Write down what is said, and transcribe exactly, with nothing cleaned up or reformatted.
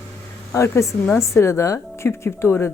Arkasından sırada küp küp doğradığım.